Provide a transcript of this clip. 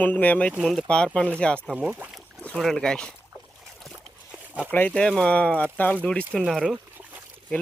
మేమైతే ముందు పార పనులు చేస్తాము. చూడండి గాయస్, అక్కడైతే మా అత్తాలు దూడిస్తున్నారు.